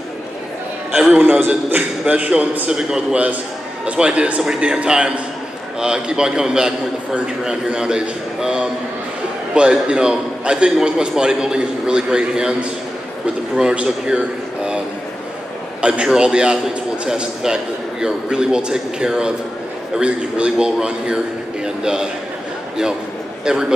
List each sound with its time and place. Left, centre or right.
1.2 s a man's voice: right
2.7 s a man's voice: centre
13.6 s a man's voice: centre
15.8 s a man's voice: centre